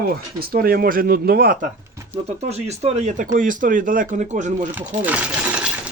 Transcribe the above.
Історія може нуднувата, але то теж історія, такою історією далеко не кожен може похвалитися.